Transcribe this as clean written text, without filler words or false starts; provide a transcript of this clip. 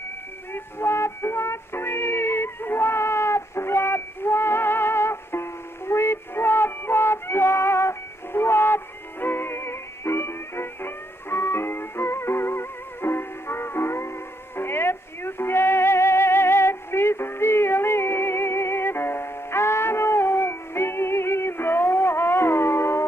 Sweet, what, sweet, what, sweet, what, three. If you catch me stealing, I don't mean no harm.